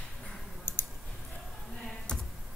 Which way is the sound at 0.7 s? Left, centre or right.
Left.